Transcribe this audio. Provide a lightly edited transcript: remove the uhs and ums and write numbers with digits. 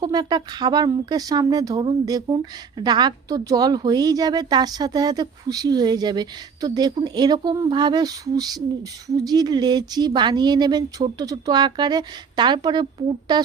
একটা খাবার মুখের সামনে ধরুন, দেখুন রাগ তো জল হয়েই যাবে, তার সাথে সাথে খুশি হয়ে যাবে। তো দেখুন এরকমভাবে সুজির লেচি বানিয়ে নেবেন ছোট্ট ছোট্ট আকারে। তারপরে পুরটা।